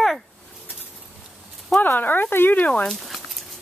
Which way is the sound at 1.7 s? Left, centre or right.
Left.